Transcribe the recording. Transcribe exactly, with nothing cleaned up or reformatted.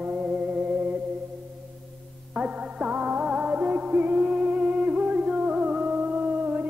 है। अत्तार की हुजूरी।